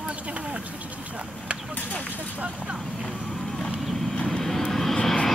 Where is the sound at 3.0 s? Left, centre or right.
Centre.